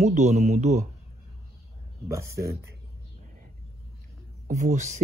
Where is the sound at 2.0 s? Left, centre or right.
Centre.